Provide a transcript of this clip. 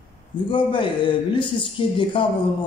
Vüqar bəy, bilirsiniz ki, dekabrın